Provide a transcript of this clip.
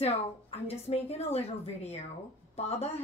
So I'm just making a little video. Baba.